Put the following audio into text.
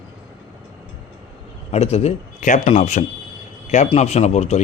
அடுத்தது captain option. Captain ஆப்ஷனை பொறுத்த வரைக்கும்.